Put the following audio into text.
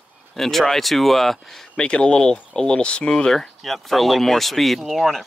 And try to make it a little smoother for a little more speed. Flooring it.